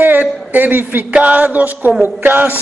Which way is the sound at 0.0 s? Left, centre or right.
Right.